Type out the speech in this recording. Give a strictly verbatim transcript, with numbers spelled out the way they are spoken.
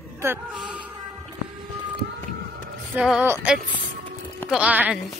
That so it's kuan.